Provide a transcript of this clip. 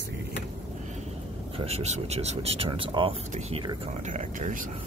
The pressure switches, which turns off the heater contactors.